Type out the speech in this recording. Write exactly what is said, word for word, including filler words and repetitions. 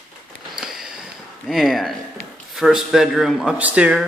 And first bedroom upstairs.